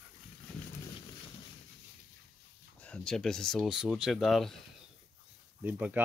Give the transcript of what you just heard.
Începe să se usuce, dar din păcate.